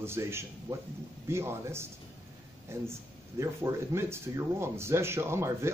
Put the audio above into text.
What, be honest, and therefore admit to your wrong. Zeh she'amar.